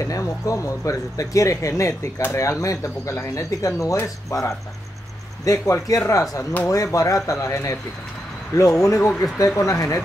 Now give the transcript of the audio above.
Tenemos cómodo, pero si usted quiere genética realmente, porque la genética no es barata. De cualquier raza no es barata la genética. Lo único que usted con la genética